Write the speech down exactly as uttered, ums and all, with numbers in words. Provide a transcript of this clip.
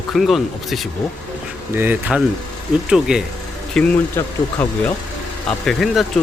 큰 건 없으시고, 네, 단 이쪽에 뒷문짝 쪽하고요, 앞에 휀다 쪽.